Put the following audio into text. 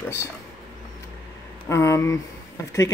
This. I've taken